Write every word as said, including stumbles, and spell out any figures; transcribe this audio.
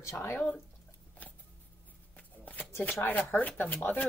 Child to try to hurt the mother.